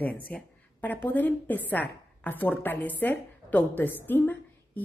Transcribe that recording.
Para poder empezar a fortalecer tu autoestima.